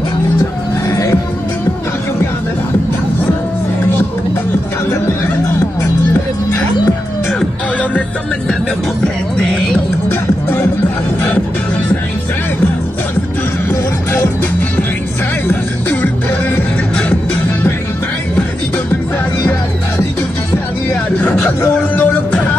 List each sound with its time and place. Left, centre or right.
0.8 s music: left
9.0 s music: centre
13.7 s music: left
21.2 s music: left